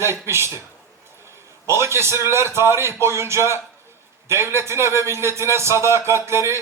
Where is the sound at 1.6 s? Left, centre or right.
Right.